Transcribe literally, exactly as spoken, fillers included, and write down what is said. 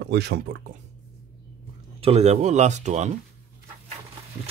ওই সম্পর্ক। চলে যাব লাস্ট ওয়ান।